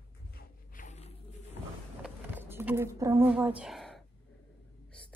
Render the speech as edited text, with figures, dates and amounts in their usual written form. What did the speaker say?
Будет промывать.